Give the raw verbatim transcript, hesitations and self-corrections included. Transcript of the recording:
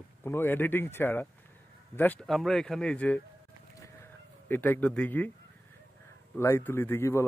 কোনো এডিটিং ছাড়া। জাস্ট আমরা এখানে এই যে এটা একটা দিঘি, লাইতুলি দিঘি বলা।